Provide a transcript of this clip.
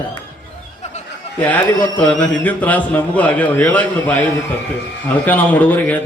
ಯಾರಿಗ್ ಗೊತ್ತ, ನನ್ನ ಹಿಂದಿನ ತ್ರಾಸ ನಮಗೂ ಆಗ್ಯಾವ, ಹೇಳಂಗಿಲ್ಲ ಬಾಯಿ ಬಿಟ್ಟಂತೆ. ಅದಕ್ಕ ನಮ್ಮ ಹುಡುಗರಿಗೆ.